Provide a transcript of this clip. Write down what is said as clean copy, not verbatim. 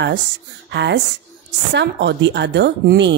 Us has some or the other name.